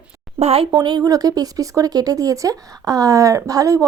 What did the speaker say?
ভাই পনিরগুলোকে piece piece করে কেটে দিয়েছে, আর ভালোই।